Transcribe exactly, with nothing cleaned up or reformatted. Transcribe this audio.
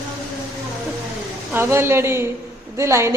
അതല്ലടി, ഇത് ലൈനിങ്.